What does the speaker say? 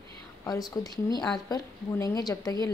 और इसको धीमी आंच पर भूनेंगे जब तक ये।